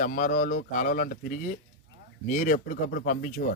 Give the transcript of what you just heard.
ఎంఆర్ఓలు కాలువలంట తిరిగి నీరు ఎప్పటికప్పుడు పంపించేవారు.